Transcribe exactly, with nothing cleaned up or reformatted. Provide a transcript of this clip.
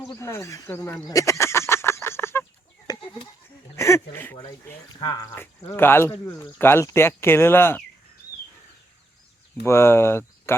कुठं करून आणला? काल काल टॅग केलेला ब. काल.